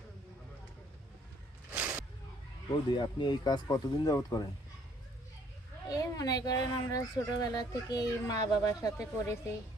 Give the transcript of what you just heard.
বৌদি, আপনি এই কাজ কতদিন যাবত করেন? এই মনে করেন আমরা ছোটোবেলা থেকেই মা বাবার সাথে করেছি।